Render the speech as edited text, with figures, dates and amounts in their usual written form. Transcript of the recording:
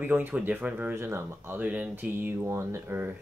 Be going to a different version, other than TU1 or